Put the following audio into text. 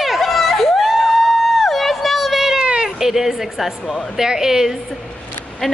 Woo! There's an elevator! It is accessible. There is an